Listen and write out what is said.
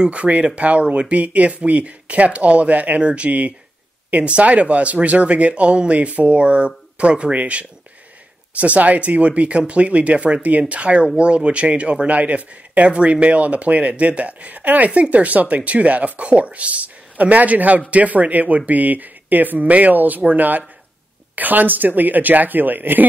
Creative power would be if we kept all of that energy inside of us, reserving it only for procreation. Society would be completely different. The entire world would change overnight if every male on the planet did that. And I think there's something to that, of course. Imagine how different it would be if males were not constantly ejaculating.